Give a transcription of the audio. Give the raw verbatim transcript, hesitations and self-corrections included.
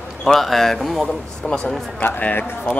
好啦，誒、咁我今今日想誒訪問。